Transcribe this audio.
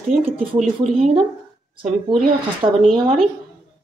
कितनी फूली फूली है एकदम सभी पूरी और खस्ता बनी है हमारी।